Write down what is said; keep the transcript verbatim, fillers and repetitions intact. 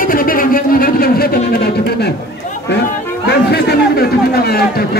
Bofeta mingi bato kuna. Bofeta mingi bato kuna.